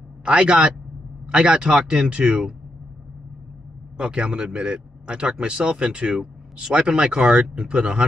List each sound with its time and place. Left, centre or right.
0.2 s a man's voice: right
4.0 s speech: right